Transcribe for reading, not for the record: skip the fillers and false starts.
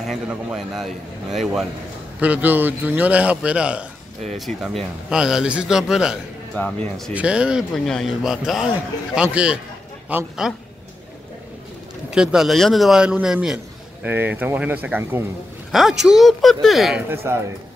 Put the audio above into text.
Gente, no como de nadie, me da igual. Pero tu ñora es operada. Sí, también. Ah, ¿la hiciste operar? También, sí. Chévere, pues ñaño, bacán. Aunque, ¿ah? ¿Qué tal? ¿Allá dónde te vas de luna de miel? Estamos yendo hacia Cancún. Ah, chúpate. Usted sabe.